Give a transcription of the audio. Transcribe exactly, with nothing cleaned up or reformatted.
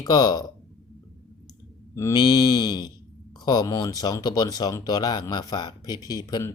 ก็ มีข้อมูล สอง ตัวบน สอง ตัวล่างมาฝากพี่ๆเพื่อน